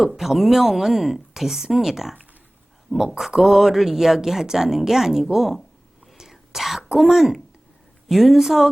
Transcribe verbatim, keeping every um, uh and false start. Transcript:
변명은 됐습니다. 뭐 그거를 이야기하자는 게 아니고 자꾸만 윤석.